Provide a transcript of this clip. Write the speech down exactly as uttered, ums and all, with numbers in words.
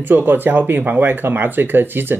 做过加护病房、外科、麻醉科、急诊。